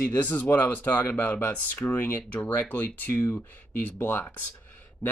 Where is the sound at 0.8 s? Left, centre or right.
Left.